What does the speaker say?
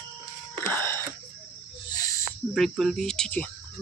Brake oil भी ठीक है।